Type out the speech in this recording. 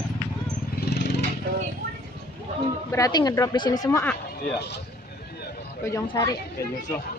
Berarti ngedrop di sini semua, A? Iya. Bojongsari. Kayak nyusul.